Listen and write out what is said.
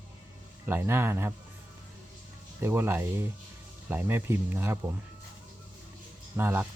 หลายหน้านะครับ เรียกว่าไหลแม่พิมพ์นะครับผม น่ารัก